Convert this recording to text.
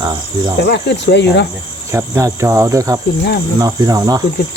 พี่น้อง แต่ว่าขึ้นสวยอยู่เนาะ แคปหน้าจอเอาด้วยครับ ขึ้นงาม เนาะพี่น้องเนาะ ขึ้นเป็น